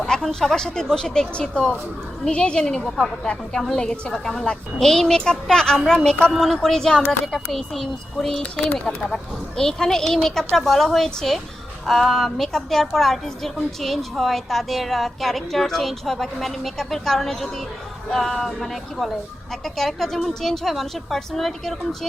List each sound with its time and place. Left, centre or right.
0.0 s speech: centre
2.2 s speech: centre
2.8 s a woman's voice: centre
4.1 s a woman's voice: centre